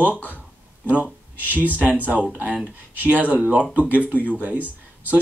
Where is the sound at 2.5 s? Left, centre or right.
Right.